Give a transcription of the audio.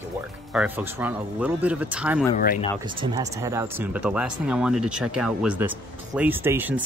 It work. All right, folks, we're on a little bit of a time limit right now because Tim has to head out soon, but the last thing I wanted to check out was this PlayStation.